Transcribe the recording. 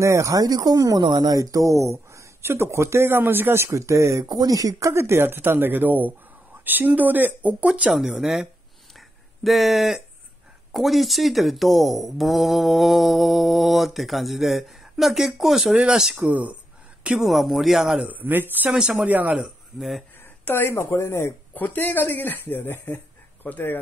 ね、入り込むものがないと、ちょっと固定が難しくて、ここに引っ掛けてやってたんだけど、振動で落っこっちゃうんだよね。で、ここについてると、ボーって感じで、まあ結構それらしく気分は盛り上がる。めちゃめちゃ盛り上がる。ね。ただ今これね、固定ができないんだよね。固定が。